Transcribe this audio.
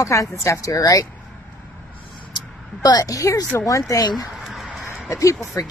All kinds of stuff to her, right? But here's the one thing that people forget.